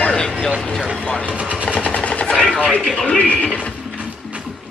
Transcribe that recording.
One hit kills, which are funny. It's like Call of Duty.